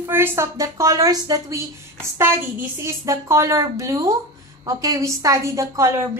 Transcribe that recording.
First of the colors that we study, this is the color blue. Okay, we study the color blue.